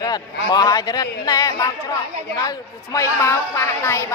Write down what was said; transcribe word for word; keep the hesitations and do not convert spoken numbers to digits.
រិទ្ធបោះឲ្យរិទ្ធណែបោកច្រកនៅស្មីបោកប៉ះដៃ។